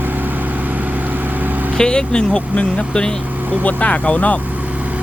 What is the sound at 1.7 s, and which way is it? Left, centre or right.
Speech, centre.